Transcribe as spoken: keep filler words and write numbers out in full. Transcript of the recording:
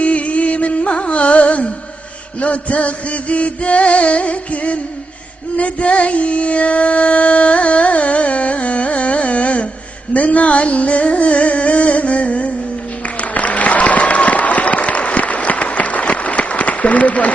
من معاه لو تاخذ ايديك من ايديا من علمك. كلمات.